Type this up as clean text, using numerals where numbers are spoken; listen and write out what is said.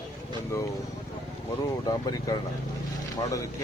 ಒಂದು ಮರು ಡಾಂಬರೀಕರಣ ಮಾಡೋದಕ್ಕೆ.